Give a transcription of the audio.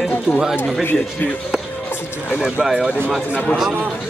Abɛdi akyire ɛna ɛbaeɛ ɔde Martin Abokyi.